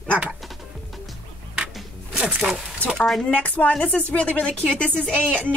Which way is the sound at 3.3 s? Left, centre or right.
Left.